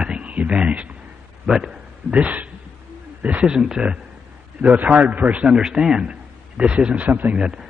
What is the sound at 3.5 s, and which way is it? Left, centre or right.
A man's voice, centre.